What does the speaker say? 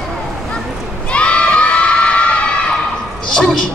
しぶき。